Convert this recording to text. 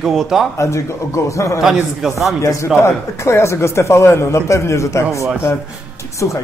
Gołota? Andrzej Gołota. Taniec z gwiazdami, te sprawy. Tak, kojarzę go z TVN-u, no pewnie, że tak. No właśnie. Tak. Słuchaj.